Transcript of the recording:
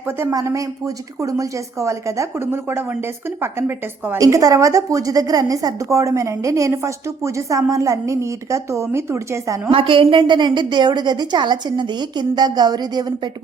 లేకపోతే మనమే పూజకి కుడుములు చేసుకోవాలి కదా, కుడుములు కూడా వండేసుకుని పక్కన పెట్టేసుకోవాలి. ఇంకా తర్వాత పూజ దగ్గర అన్ని సర్దుకోవడమేనండి. నేను ఫస్ట్ పూజ సామాన్లు అన్ని నీట్ గా తోమి తుడిచేశాను. మాకేంటంటేనండి దేవుడి గది చాలా చిన్నది. కింద గౌరీదేవిని.